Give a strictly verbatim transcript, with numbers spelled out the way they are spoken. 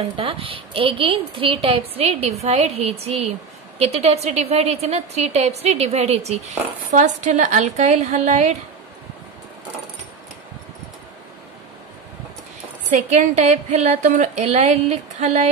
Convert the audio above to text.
ଟା again three types ରେ divide ହେଇଛି। କେତେ ଟାଇପ୍ସ ରେ ଡିଭାଇଡ ହେଇଛି ନା ଥ୍ରୀ ଟାଇପ୍ସ ରେ ଡିଭାଇଡ ହେଇଛି। ଫର୍ଷ୍ଟ ହେଲା ଆଲକାଇଲ ହାଲାଇଡ, ସେକେଣ୍ଡ ଟାଇପ ହେଲା ତମର ଏଲାଇଲିକ ହାଲାଇଡ।